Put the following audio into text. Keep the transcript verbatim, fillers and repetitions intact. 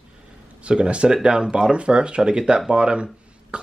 So we're gonna set it down bottom first, try to get that bottom